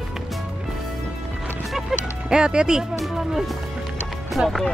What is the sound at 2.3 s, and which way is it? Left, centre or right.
Speech, right.